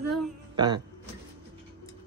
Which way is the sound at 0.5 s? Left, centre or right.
Centre.